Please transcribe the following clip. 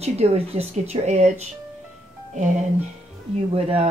What you do is just get your edge and you would